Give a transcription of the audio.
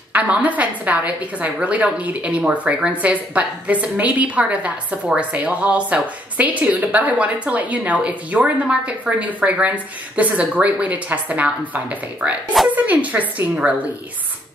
I'm on the fence about it because I really don't need any more fragrances, but this may be part of that Sephora sale haul, so stay tuned. But I wanted to let you know if you're in the market for a new fragrance, this is a great way to test them out and find a favorite. This is an interesting release.